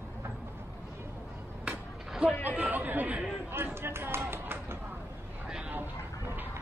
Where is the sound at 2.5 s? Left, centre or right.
Right.